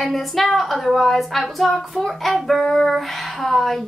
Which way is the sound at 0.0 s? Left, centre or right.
Centre.